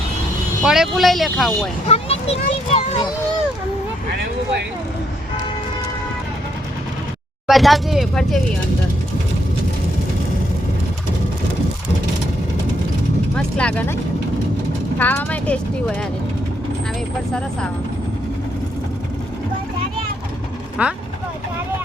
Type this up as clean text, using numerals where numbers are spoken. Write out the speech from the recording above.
પડેકું લઈ લે, ખાવું હોય. બતાવજે વેફર જેવી અંદર મસ્ત લાગે ને, ખાવામાં ટેસ્ટી હોય. અરે, આ વેફર સરસ આવે. હા.